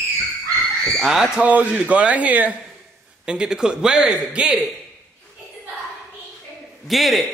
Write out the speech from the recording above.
I told you to go down here and get the cookie. Where is it? Get it. Get it.